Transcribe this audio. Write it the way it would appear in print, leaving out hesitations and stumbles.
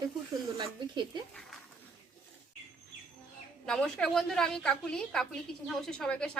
খুব সুন্দর লাগবে খেতে। নমস্কার বন্ধুরা, আমি কাকুলি, কাকুলি কিচেন হাউসে সবাইকে।